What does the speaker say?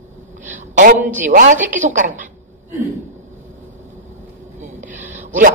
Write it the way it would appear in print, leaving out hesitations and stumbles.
엄지와 새끼손가락만. 우리.